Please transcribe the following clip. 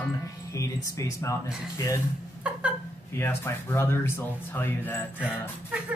I hated Space Mountain as a kid. If you ask my brothers, they'll tell you that.